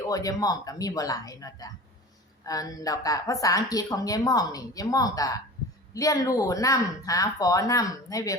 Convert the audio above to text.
โอยายมองก็มีบ่หลายเนาะจ้ะ แล้วก็ภาษาอังกฤษของยายมองนี่ยายมองก็ เรียนรู้นำหาฝอนำในเว็บ